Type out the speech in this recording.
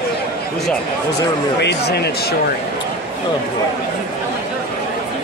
Who's up? Jose Ramirez. Wade's in, it's short. Oh, boy.